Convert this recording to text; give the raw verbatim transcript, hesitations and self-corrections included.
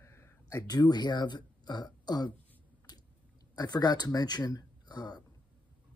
I do have, uh, a, I forgot to mention, uh,